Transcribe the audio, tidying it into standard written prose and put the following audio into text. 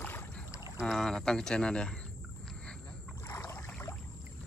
Datang ke channel dia.